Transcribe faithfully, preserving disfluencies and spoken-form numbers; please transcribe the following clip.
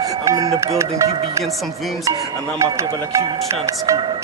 I'm in the building, you be in some rooms, and I'm up here like you, you tryna scoop.